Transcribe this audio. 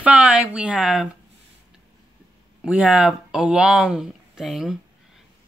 5, we have a long thing.